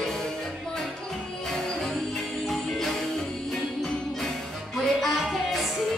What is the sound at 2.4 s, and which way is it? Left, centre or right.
Music, centre.